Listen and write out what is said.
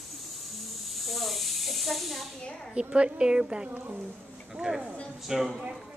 Whoa, it's sucking out the air. He put air back in. Okay, so.